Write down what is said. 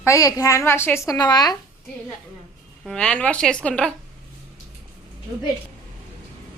పైగా hand wash చేసుకున్నావా? Hand wash చేసుకునిరా.